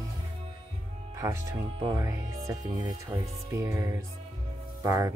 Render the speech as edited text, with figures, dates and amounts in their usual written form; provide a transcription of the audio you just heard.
Posh Twink Boy, Stephanie Victoria Spears, Barbie.